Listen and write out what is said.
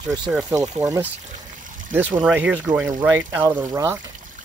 Drosera filiformis. This one right here is growing right out of the rock.